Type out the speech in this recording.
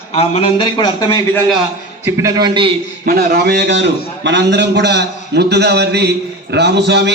మనందరికీ కూడా అర్థమయ్యే విధంగా చెప్పినటువంటి మన రామయ్య గారు, మనందరం కూడా ముద్దుగా వారిని రామస్వామి.